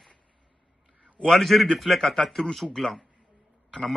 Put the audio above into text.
O Algérie de filɛ ka taa terroriste dilan ka na.